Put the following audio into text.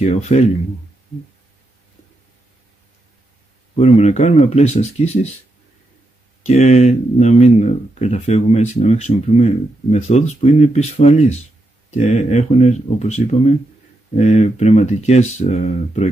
Και ωφέλιμο. Μπορούμε να κάνουμε απλές ασκήσεις και να μην καταφεύγουμε έτσι, να μην χρησιμοποιούμε μεθόδους που είναι επισφαλείς και έχουν, όπως είπαμε, πνευματικές.